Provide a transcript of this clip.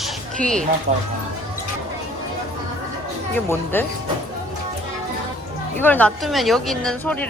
귀. 이게 뭔데? 이걸 놔두면 여기 있는 소리를.